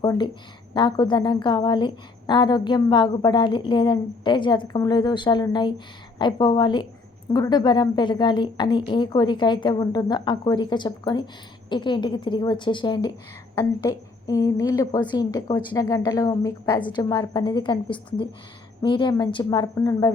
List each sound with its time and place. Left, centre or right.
0.0 s a woman's voice: centre